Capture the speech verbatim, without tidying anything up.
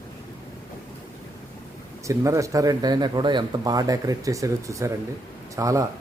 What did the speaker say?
చిన్న రెస్టారెంట్ అయినా కూడా ఎంత బాగా డెకరేట్ చేశారో చూసారండి. చాలా.